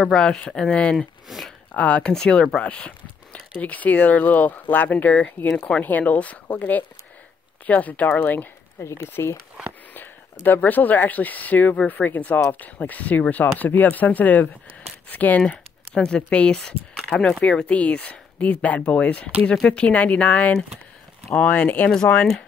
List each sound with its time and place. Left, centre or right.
0.0 s speech: centre
0.9 s speech: centre
1.7 s speech: left
8.8 s speech: left
9.9 s speech: left